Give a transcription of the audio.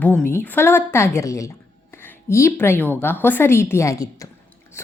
ಭೂಮಿ ಫಲವತ್ತಾಗಿರಲಿಲ್ಲ. ಈ ಪ್ರಯೋಗ ಹೊಸ ರೀತಿಯಾಗಿತ್ತು.